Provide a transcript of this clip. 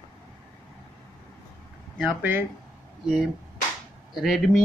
यहाँ पे ये Redmi।